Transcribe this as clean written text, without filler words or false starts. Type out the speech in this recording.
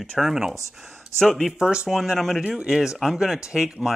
Terminals. So the first one that I'm going to do is I'm going to take my